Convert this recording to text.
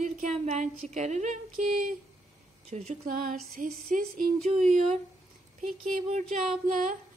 Gelirken ben çıkarırım ki. Çocuklar sessiz, İnci uyuyor. Peki Burcu abla.